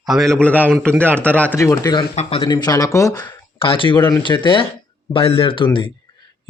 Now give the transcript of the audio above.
అవైలబుల్గా ఉంటుంది. అర్ధరాత్రి 1:10 కాచిగూడ నుంచి అయితే బయలుదేరుతుంది.